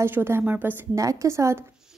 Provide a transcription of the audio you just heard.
होता है हमारे पास नेक के साथ।